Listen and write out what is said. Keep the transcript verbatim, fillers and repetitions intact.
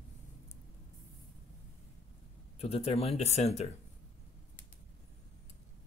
To determine the center.